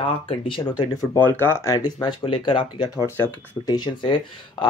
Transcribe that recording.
Condition होता है Indian football का। एंड इस मैच को लेकर आपके क्या थॉट्स है, आपके एक्सपेक्टेशन है?